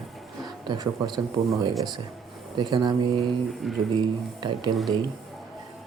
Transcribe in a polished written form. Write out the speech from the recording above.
তো 100% পূর্ণ হয়ে গেছে। তো এখানে আমি যদি টাইটেল দেই।